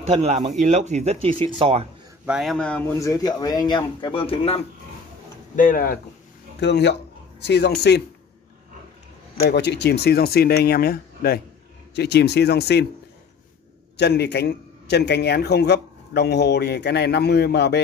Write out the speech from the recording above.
Thân làm bằng inox thì rất chi xịn sò. Và em muốn giới thiệu với anh em cái bơm thứ 5. Đây là thương hiệu Sijongsin. Đây có chữ chìm Sijongsin đây anh em nhé. Đây, chữ chìm Sijongsin. Chân thì chân cánh én không gấp. Đồng hồ thì cái này 50 MB.